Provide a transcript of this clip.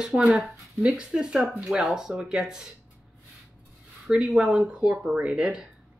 Just want to mix this up well so it gets pretty well incorporated.